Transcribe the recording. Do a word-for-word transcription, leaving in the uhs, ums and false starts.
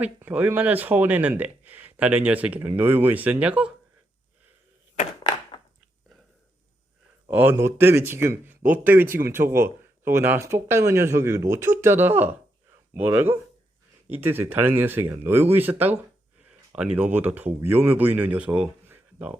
얼마나 서운했는데 다른 녀석이랑 놀고 있었냐고? 어, 너 때문에 지금, 너 때문에 지금 저거, 저거 나 쏙 닮은 녀석이 놓쳤잖아. 뭐라고? 이때서 다른 녀석이랑 놀고 있었다고? 아니, 너보다 더 위험해 보이는 녀석. 나.